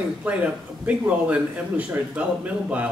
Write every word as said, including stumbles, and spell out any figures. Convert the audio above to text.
Played a, a big role in evolutionary developmental biology.